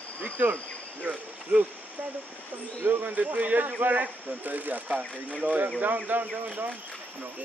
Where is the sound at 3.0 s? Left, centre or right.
Right.